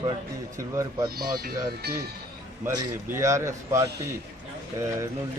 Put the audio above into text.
చిల్వరి పద్మావతి గారికి మరి BRS party నుండి.